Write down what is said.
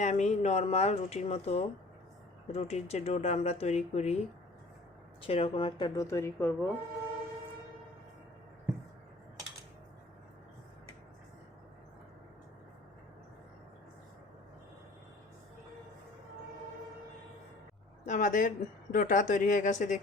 আমি নর্মাল রুটির মতো রুটির যে ডোটা আমরা তৈরি করি সেরকম একটা ডো তৈরি করব। আমাদের ডোটা তৈরি হয়ে গেছে।